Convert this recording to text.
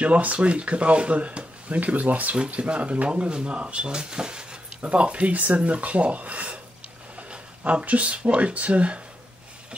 Last week about the, I think it was last week, it might have been longer than that actually, about piecing the cloth. I've just wanted to